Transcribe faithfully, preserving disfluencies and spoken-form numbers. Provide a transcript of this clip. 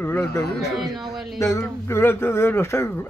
Ay, no, abuelito. Durante Dios los tengo.